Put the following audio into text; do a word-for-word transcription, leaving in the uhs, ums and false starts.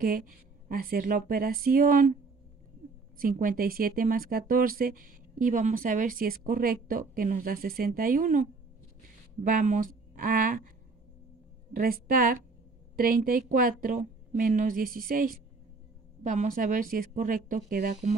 que hacer la operación cincuenta y siete más catorce y vamos a ver si es correcto que nos da sesenta y uno. Vamos a restar treinta y cuatro menos dieciséis. Vamos a ver si es correcto que da como